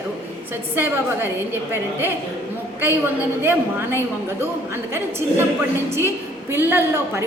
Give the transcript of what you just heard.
సత్యసాయిబాబా గారు ఏం చెప్పారంటే, మొక్కై వంగనిదే మానై వంగదు. అందుకని చిన్నప్పటి నుంచి పిల్లల్లో